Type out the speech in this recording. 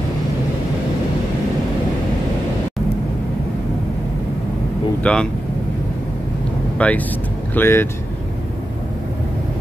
All done, based, cleared.